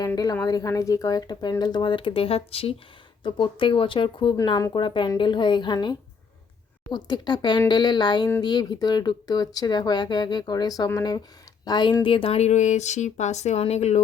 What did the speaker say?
প্যান্ডেল আমাদের এখানে যে কয়েকটা প্যান্ডেল তোমাদেরকে দেখাচ্ছি, তো প্রত্যেক বছর খুব নাম করা প্যান্ডেল হয় এখানে। প্রত্যেকটা প্যান্ডেলে লাইন দিয়ে ভিতরে ঢুকতে হচ্ছে। দেখো একে একে করে সব মানে লাইন দিয়ে দাঁড়িয়ে রয়েছি, পাশে অনেক লোক।